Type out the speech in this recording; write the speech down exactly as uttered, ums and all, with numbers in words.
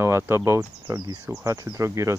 A tobą, drogi słuchaczu, drogi